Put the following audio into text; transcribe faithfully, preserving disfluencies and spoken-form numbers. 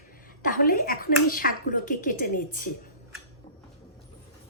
তাহলে এখন আমি শাকগুলোকে কেটে নিচ্ছি।